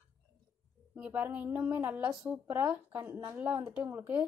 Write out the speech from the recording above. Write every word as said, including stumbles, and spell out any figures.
இங்கே பாருங்கள், இன்னுமே நல்லா சூப்பராக கண் நல்லா வந்துட்டு உங்களுக்கு.